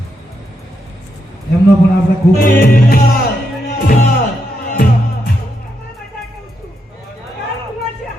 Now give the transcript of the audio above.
એમનો પણ આપણે ખૂબ મજા કહું છું. કાલ કુંવર છે.